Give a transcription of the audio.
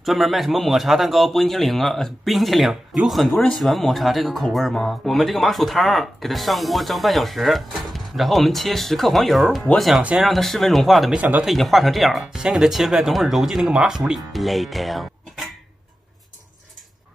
专门卖什么抹茶蛋糕、冰淇淋啊，冰淇淋，有很多人喜欢抹茶这个口味吗？我们这个麻薯汤给它上锅蒸半小时，然后我们切10克黄油。我想先让它室温融化的，没想到它已经化成这样了。先给它切出来，等会儿揉进那个麻薯里。 Later。